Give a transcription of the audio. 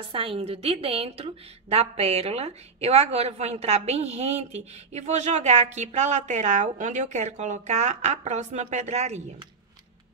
Saindo de dentro da pérola, eu agora vou entrar bem rente e vou jogar aqui pra lateral, onde eu quero colocar a próxima pedraria.